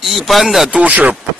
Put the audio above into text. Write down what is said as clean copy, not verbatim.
一般的都是。